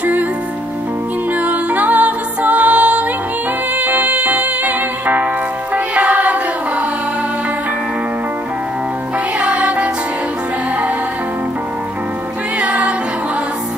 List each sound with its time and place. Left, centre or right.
0.0 s music: right
1.4 s music: right
9.4 s music: right
12.5 s music: right